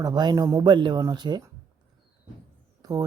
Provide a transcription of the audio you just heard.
આપણા ભાઈનો મોબાઈલ લેવાનો છે તો.